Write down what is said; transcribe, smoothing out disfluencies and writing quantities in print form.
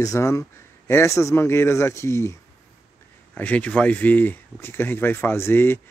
Essas mangueiras aqui, a gente vai ver o que que a gente vai fazer.